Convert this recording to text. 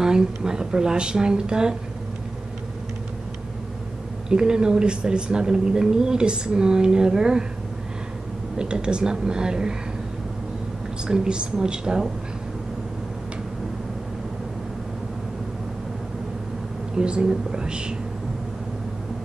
My upper lash line with that. You're gonna notice that it's not gonna be the neatest line ever, but that does not matter. It's gonna be smudged out using a brush.